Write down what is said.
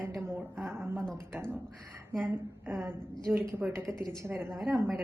എന്റെ അമ്മ നോക്കി തന്നു. ഞാൻ ജോലിക്ക് പോയിട്ടൊക്കെ തിരിച്ച് വരുന്നവരെ അമ്മയുടെ.